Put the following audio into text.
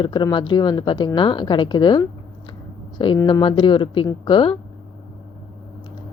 இருக்கிற மாதிரியும் வந்து பார்த்திங்கன்னா கிடைக்குது. ஸோ இந்த மாதிரி ஒரு பிங்க்கு.